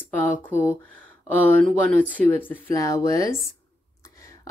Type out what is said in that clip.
Sparkle on one or two of the flowers.